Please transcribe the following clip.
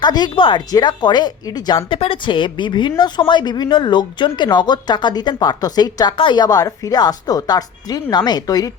একাধিকবার জেরা করে ইডি জানতে পেরেছে, বিভিন্ন সময় বিভিন্ন লোকজনকে নগদ টাকা দিতেন পার্থ। সেই টাকাই আবার ফিরে আসতো তার স্ত্রীর নামে তৈরি।